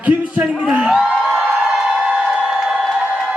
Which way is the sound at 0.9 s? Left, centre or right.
Centre.